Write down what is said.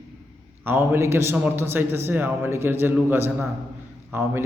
আওয়ামী লীগের সমর্থন চাইতেছে। আওয়ামী লীগের যে লোক আছে না, আওয়ামী।